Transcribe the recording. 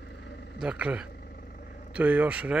Dakle, to je još